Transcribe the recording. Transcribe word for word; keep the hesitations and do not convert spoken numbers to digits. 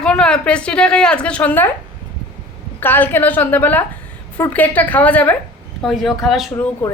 এখন পেস্ট্রিটা খাই আজকে সন্ধ্যায়, কালকে না সন্ধ্যাবেলা ফ্রুট কেকটা খাওয়া যাবে। ওই যে ও খাওয়া শুরু করে।